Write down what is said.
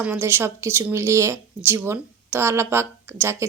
আমাদের সব কিছু মিলিয়ে জীবন। তো আল্লাহ পাক যাকে।